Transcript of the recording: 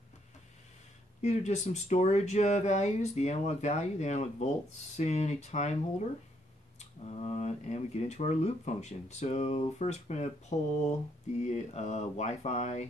These are just some storage values, the analog value, the analog volts, and a timeholder. And we get into our loop function. So first we're going to pull the Wi-Fi.